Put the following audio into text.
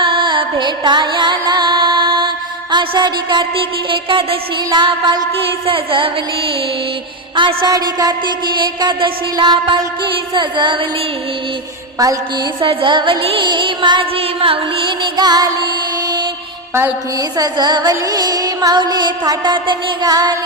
भेटायाला. आषाढी कार्तिकी एकादशीला पालखी सजवली. आषाढी कार्तिकी एकादशीला पालखी सजवली. पालखी सजवली, माझी माऊली निघाली. पालखी सजवली, माऊली थाटात निघाली.